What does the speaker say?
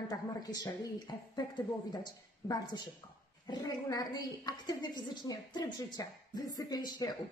Marki Shelly i efekty było widać bardzo szybko. Regularny i aktywny fizycznie tryb życia. Wysypiaj się.